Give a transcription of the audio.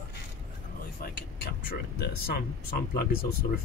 I don't know if I can capture it. The sun plug is also